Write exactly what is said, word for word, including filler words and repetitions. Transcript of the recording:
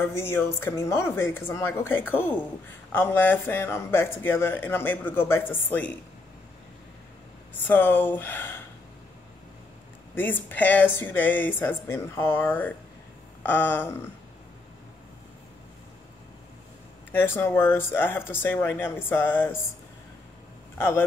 Videos kept me motivated because I'm like, okay, cool. I'm laughing, I'm back together, and I'm able to go back to sleep. So these past few days has been hard. Um, there's no words I have to say right now besides I love